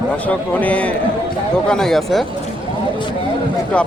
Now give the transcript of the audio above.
দর্শক, উনি দোকানে গেছে, একটু।